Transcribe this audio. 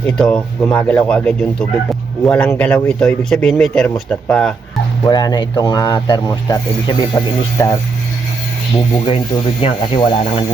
Ito, gumagalaw ko agad yung tubig. Walang galaw ito, ibig sabihin may thermostat pa. Wala na itong thermostat. Ibig sabihin pag in-start, bubuga yung tubig niya kasi wala nang.